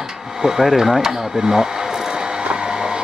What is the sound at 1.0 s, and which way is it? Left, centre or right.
Speech, centre.